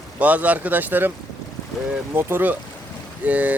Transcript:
Bazı arkadaşlarım motoru